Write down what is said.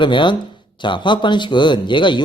그러면 자, 화학 반응식은 얘가